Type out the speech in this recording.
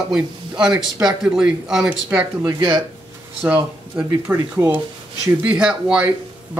We unexpectedly get. So that'd be pretty cool. She'd be het white.